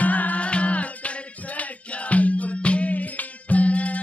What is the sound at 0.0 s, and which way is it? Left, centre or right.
Music, left.